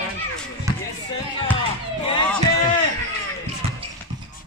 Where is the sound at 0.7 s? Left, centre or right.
Centre.